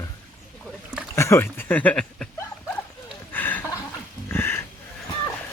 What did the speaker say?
Wait.